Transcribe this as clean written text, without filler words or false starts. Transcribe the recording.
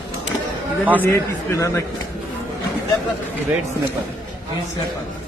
Red snapper.